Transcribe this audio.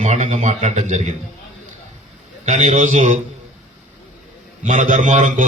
బ్రహ్మాండంగా మాట్లాడడం జరిగింది. కానీ ఈరోజు మన ధర్మవరం.